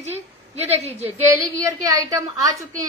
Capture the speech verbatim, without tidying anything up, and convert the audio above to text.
जी ये देख लीजिए, डेली वियर के आइटम आ चुके हैं।